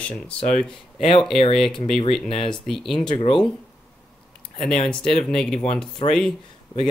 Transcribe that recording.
So our area can be written as the integral, and now instead of negative 1 to 3, we're